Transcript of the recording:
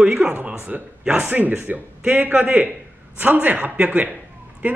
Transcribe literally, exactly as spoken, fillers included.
これいくらだと思います？安いんですよ。定価でさんぜんはっぴゃくえん。って